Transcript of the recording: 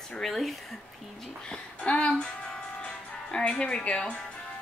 It's really not PG. Alright, here we go.